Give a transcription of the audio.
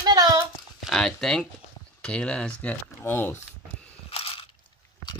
Middle. I think Kayla has got most.